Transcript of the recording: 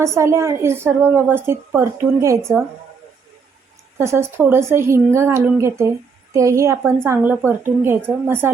मसाले सर्व व्यवस्थित परतून घ्यायचं. तसंच थोडंसं हिंग घालून घेते, तेही आपण चांगलं परतून घ्यायचं. मसाले.